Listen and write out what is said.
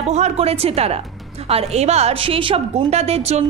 ব্যবহার করেছে তারা। আর এবার সেই সব গুন্ডাদের জন্য।